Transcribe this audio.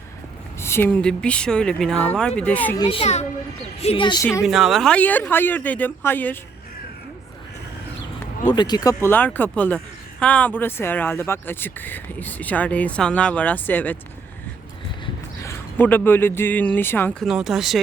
Şimdi bir şöyle bina var, bir de şu yeşil bina var. Hayır, hayır dedim. Hayır. Buradaki kapılar kapalı. Ha, burası herhalde, bak açık. İçeride insanlar var Asya, evet. Burada böyle düğün, nişan, kına, o tarz.